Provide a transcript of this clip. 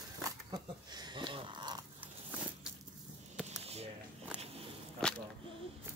Yeah.